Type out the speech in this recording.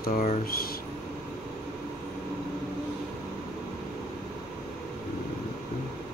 Stars.